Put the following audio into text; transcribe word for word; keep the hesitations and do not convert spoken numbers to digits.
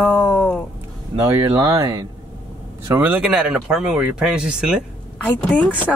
No, you're lying. So we're looking at an apartment where your parents used to live? I think so.